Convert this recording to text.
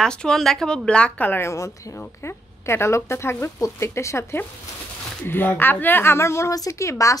Last one দেখাবো black কালারের মধ্যে। ওকে, ক্যাটালগটা থাকবে প্রত্যেকটার সাথে। আপনার আমার মনে হচ্ছে কি বাস।